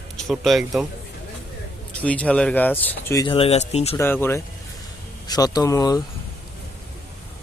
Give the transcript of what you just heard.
ছোট একদম। চুই ঝালের গাছ, চুই ঝালের গাছ 300 টাকা করে। শতমূল।